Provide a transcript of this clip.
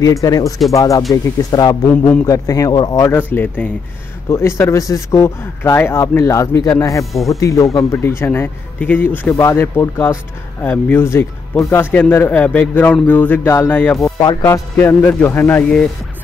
Create करें, उसके बाद आप देखिए किस तरह आप बूम बूम करते हैं और ऑर्डर्स लेते हैं। तो इस सर्विसेज को ट्राई आपने लाजमी करना है, बहुत ही लो कंपटीशन है, ठीक है जी। उसके बाद है podcast music. Podcast के अंदर बैकग्राउंड म्यूज़िक डालना या पॉडकास्ट के अंदर जो है ना ये।